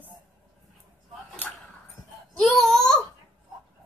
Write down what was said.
You.